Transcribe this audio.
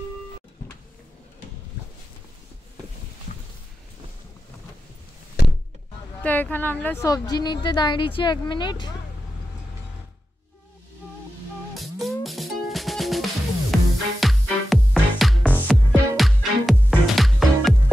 তো এখানে আমরা সবজি নিতে দাঁড়িয়েছি, এক মিনিট।